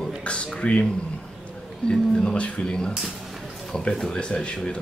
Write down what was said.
Scream. There's not much feeling compared to, let's say I show you the